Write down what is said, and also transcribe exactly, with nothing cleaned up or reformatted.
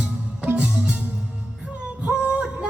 คำพูด